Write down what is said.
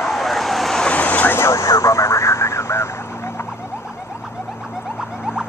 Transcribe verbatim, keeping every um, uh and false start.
I knew I should have brought my Richard Nixon mask.